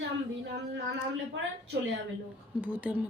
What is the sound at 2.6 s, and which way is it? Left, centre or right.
Speech, centre.